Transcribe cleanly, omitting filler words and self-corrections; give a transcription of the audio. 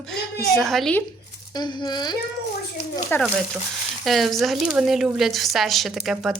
Взагалі, угу. Зараз витру. Взагалі вони люблять все, що таке.